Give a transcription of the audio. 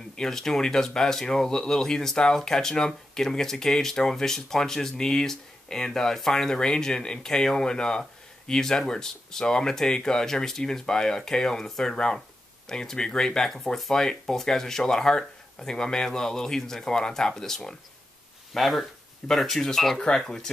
You know, just doing what he does best, you know, little heathen style, catching him, getting him against the cage, throwing vicious punches, knees, and finding the range and KOing Yves Edwards. So I'm going to take Jeremy Stephens by KO in the third round. I think it's going to be a great back-and-forth fight. Both guys are going to show a lot of heart. I think my man, Little Heathen's going to come out on top of this one. Maverick, you better choose this one correctly, too.